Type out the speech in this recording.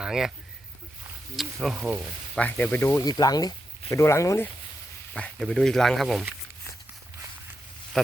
ไง โอ้โห ไปเดี๋ยวไปดูอีกหลังดิ ไปดูหลังนู้นดิ ไปเดี๋ยวไปดูอีกหลังครับผม